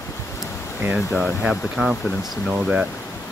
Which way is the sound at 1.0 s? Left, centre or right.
Centre.